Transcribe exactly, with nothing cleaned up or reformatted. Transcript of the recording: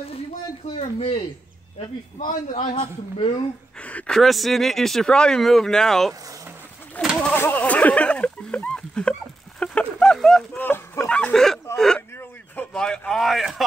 If you land clear of me, if you find that I have to move... Chris, you, need, you should probably move now. I nearly put my eye out.